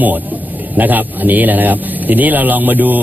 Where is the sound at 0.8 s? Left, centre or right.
Right.